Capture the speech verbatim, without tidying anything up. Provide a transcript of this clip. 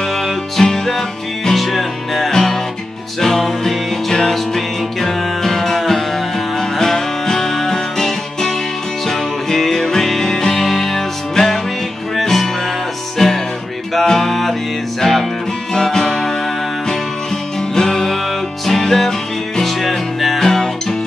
Look to the future now, it's only just begun. So here it is, Merry Christmas, everybody's having fun. Look to the future now.